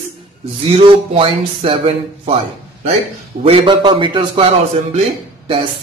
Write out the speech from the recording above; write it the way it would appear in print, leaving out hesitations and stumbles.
0.75, right? Weber per meter square or simply Tesla.